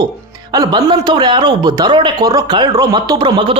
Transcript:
ಅಲ್ಲಿ ಬಂದಂಥವ್ರು ಯಾರೋ ದರೋಡೆಕೋರರೋ, ಕಳ್ಳರೋ, ಮತ್ತೊಬ್ಬರು ಮಗದೋ.